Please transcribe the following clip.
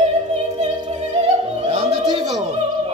Jan de Tivo.